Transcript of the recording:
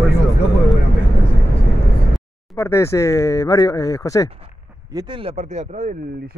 Flojo de buena pesca, sí. ¿Qué parte es Mario, José? Y esta es la parte de atrás del Liceo.